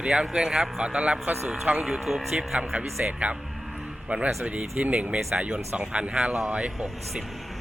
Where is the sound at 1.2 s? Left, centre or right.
Right.